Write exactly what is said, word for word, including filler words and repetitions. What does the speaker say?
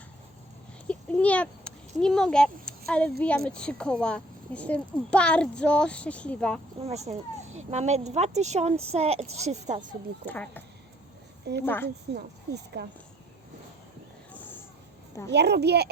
Nie, nie mogę, ale wbijamy trzy koła. Jestem bardzo szczęśliwa. No właśnie, mamy dwa tysiące trzysta subików. Tak. Ba. Y, Tak więc no, blisko. Tak. Ja robię.